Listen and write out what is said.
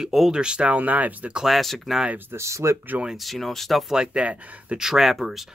Older style knives, the classic knives, the slip joints, you know, stuff like that, the trappers.